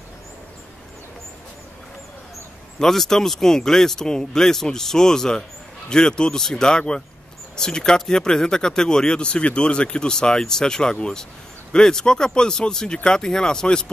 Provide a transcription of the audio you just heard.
Nós estamos com o Gleison de Souza, diretor do Sindágua, sindicato que representa a categoria dos servidores aqui do SAI, de Sete Lagoas. Gleison, qual que é a posição do sindicato em relação a esse